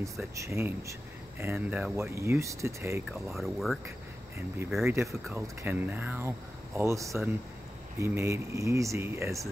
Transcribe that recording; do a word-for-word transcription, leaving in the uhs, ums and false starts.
That change. And uh, what used to take a lot of work and be very difficult can now all of a sudden be made easy as the